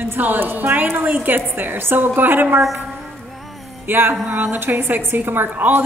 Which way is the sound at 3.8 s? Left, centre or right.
Right.